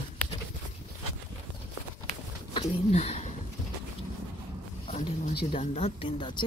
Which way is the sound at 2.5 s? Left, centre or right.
Left.